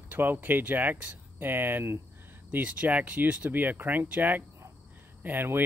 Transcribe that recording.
12K jacks, and these jacks used to be a crank jack, and we